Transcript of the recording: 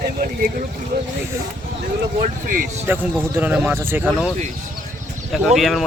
দেখুন, বহু ধরনের মাছ আছে এখানেও অ্যাকোয়ারিয়ামের।